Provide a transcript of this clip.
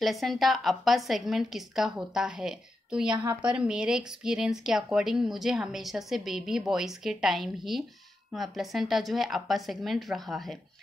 Placenta upper segment किसका होता है? तो यहाँ पर मेरे एक्सपीरियंस के अकॉर्डिंग मुझे हमेशा से बेबी बॉयज़ के टाइम ही प्लेसेंटा जो है अपर सेगमेंट रहा है।